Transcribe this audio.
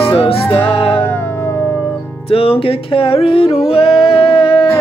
So stop, don't get carried away.